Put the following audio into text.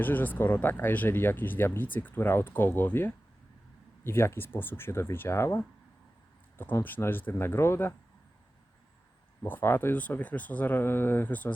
Że skoro tak, a jeżeli jakiejś diablicy, która od kogo wie i w jaki sposób się dowiedziała, to komu przynależy ta nagroda? Bo chwała to Jezusowi Chrystusowi.